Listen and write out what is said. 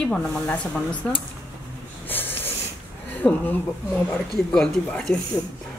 के भन्न मन लाग्छ भन्नुहोस् त? मबाट के गल्ती भएको थियो त्यो।